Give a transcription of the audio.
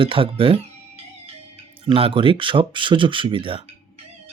থাকবে নাগরিক সব সুযোগ সুবিধা।